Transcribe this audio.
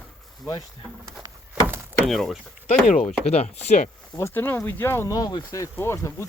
Бачите? Тоніровочка. Тонировочка, да, все. В остальному в ідеал новий, все як положено. Буде.